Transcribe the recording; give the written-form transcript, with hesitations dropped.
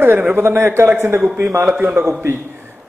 കാര്യം. ഇപ്പൊ തന്നെ എക്കാലക്സിന്റെ കുപ്പി, മാലത്തിയോന്റെ കുപ്പി.